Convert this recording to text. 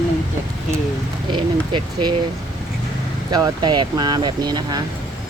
17K A17K จอแตกมาแบบนี้นะคะ